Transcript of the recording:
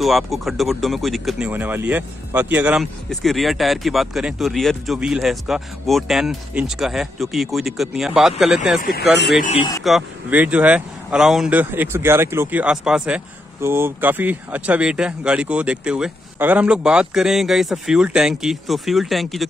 तो आपको खड्डों फड्डों में कोई दिक्कत नहीं होने वाली है। बाकी अगर हम इसके रियर टायर की बात करें तो रियर जो व्हील है इसका वो 10 इंच का है, जो कि कोई दिक्कत नहीं है। बात कर लेते हैं इसके कर्व वेट की। इसका वेट जो है अराउंड 111 किलो के आसपास है, तो काफ़ी अच्छा वेट है गाड़ी को देखते हुए। अगर हम लोग बात करें guys fuel tank की, तो फ्यूल टैंक की जो